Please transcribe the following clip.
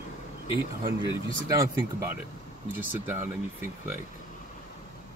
800. If you sit down and think about it, you just sit down and you think like,